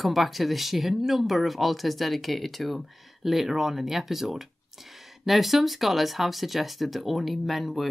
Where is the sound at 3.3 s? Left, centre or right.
Centre.